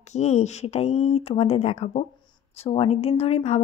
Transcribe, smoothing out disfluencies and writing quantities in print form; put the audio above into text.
কে সেটাই তোমাদের দেখাবো। সো অনেকদিন ধরেই ভাবা।